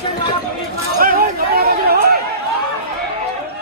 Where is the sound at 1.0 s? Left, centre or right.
Right.